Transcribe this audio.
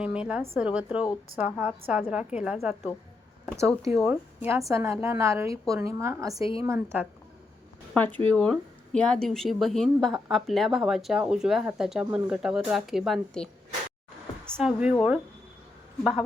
पौर्णिमेला सर्वत्र उत्साहात साजरा केला जातो. चौथी ओळ, या सणाला नारळी पौर्णिमा असेही म्हणतात. पाचवी ओळ, या दिवशी बहीण आपल्या भावाच्या उजव्या हाताच्या मनगटावर राखी बांधते. सहावी ओळ.